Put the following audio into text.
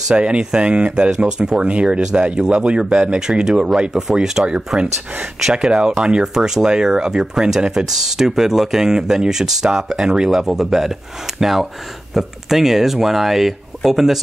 Say anything that is most important here, it is that you level your bed, make sure you do it right before you start your print. Check it out on your first layer of your print, and if it's stupid looking, then you should stop and re-level the bed. Now, the thing is, when I opened this